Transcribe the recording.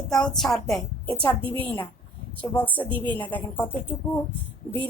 তাও ছাড় দেয়, এ ছাড় দিবেই না, সে বক্সটা দিবেই না। দেখেন কতটুকু ভিড়।